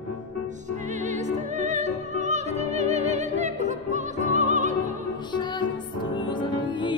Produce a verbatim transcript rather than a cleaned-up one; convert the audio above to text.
Gestes hardis, libre parole, je reste.